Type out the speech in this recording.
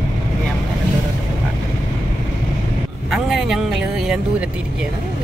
ഇനി നമ്മൾ ഇലന്തൂരോട്ട് പോകാം. അങ്ങനെ ഞങ്ങൾ ഇലന്തൂരെത്തിയിരിക്കുകയാണ്.